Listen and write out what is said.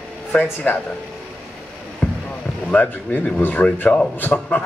Frank Sinatra. Well, Magic Mini was Ray Charles.